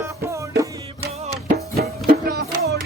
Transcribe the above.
Hari.